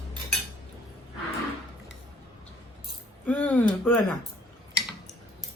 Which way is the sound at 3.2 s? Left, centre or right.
Centre.